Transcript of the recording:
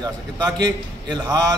जा सके, ताकि इल्हाद।